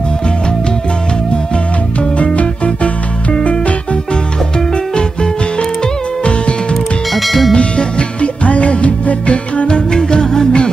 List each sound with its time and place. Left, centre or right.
2.3 s music: left
4.9 s music: left
7.2 s bell: centre
7.5 s music: left
9.9 s music: left